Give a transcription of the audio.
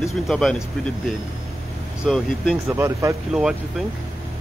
This wind turbine is pretty big. So he thinks about a 5 kilowatt, you think?